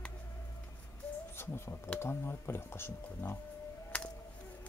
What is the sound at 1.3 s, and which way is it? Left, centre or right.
Speech, left.